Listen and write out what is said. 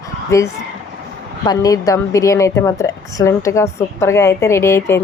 Veg paneer dum biryani అయితే మాత్రం ఎక్సలెంట్గా సూపర్గా అయితే రెడీ అయిపోయింది.